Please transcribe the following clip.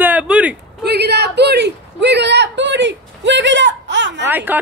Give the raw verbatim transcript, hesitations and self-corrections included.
That booty. Wiggle that booty. Wiggle that booty. Wiggle that. Oh my. I caught.